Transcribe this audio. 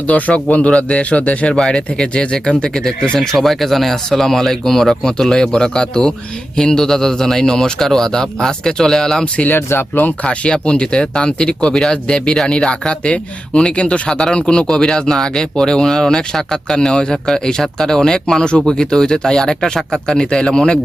দর্শক বন্ধুরা, দেশ ও দেশের বাইরে থেকে যে যেখান থেকে দেখতেছেন সবাইকে জানাই আসসালামু আলাইকুম রহমতুল্লাহ বরাকাতু। হিন্দু দাদা জানাই নমস্কার ও আদাব। আজকে চলে এলাম সিলেট জাফলং খাসিয়াপুঞ্জিতে তান্ত্রিক কবিরাজ দেবী রানীর আখড়াতে। উনি কিন্তু সাধারণ কোনো কবিরাজ না, আগে পরে ওনার অনেক সাক্ষাৎকার নেওয়া হয়েছে। এই সাক্ষাৎকারে অনেক মানুষ উপকৃত হয়েছে, তাই আরেকটা সাক্ষাৎকার নিতে এলাম। অনেক।